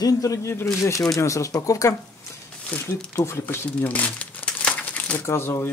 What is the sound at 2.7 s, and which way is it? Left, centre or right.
Speech, centre.